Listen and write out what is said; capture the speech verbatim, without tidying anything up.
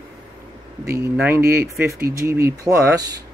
The ninety-eight fifty G B Plus.